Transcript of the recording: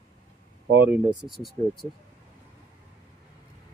Power Windows చూసుకోవచ్చు.